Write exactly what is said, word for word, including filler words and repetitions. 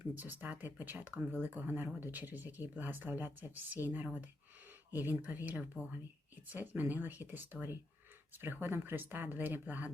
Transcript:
Стати початком великого народу, через який благословляться всі народи. І він повірив Богові, і це змінило хід історії. З приходом Христа двері благодаті.